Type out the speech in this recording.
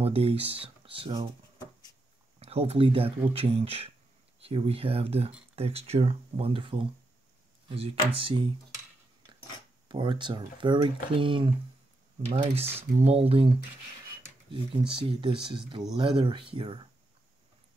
Nowadays, so hopefully that will change. Here we have the texture, wonderful. As you can see, parts are very clean, nice molding. As you can see, this is the leather here.